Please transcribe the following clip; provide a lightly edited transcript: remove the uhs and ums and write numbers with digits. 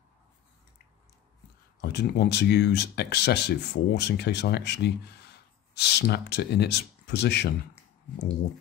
I didn't want to use excessive force in case I actually snapped it in its position or